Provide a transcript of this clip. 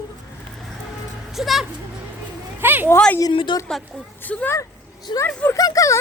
Çınar. Hey. Oha, 24 dakika. Çınar. Çınar Furkan kanalı.